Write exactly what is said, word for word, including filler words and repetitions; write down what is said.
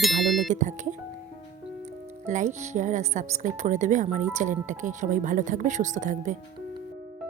ভালো লেগে থাকে লাইক, শেয়ার আর সাবস্ক্রাইব করে দেবে আমার এই চ্যানেলটাকে। সবাই ভালো থাকবে, সুস্থ থাকবে।